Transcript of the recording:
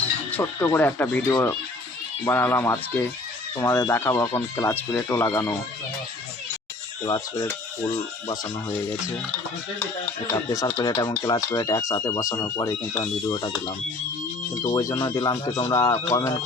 ছোট্ট করে একটা ভিডিও বানালাম আজকে, তোমাদের দেখাবো এখন ক্লাচ প্লেটও লাগানো। ক্লাচ প্লেট ফুল বসানো হয়ে গেছে। এটা প্রেসার প্লেট এবং ক্লাচ প্লেট একসাথে বসানোর পরে কিন্তু আমি ভিডিওটা দিলাম, কিন্তু ওই জন্য দিলাম কি তোমরা কমেন্ট।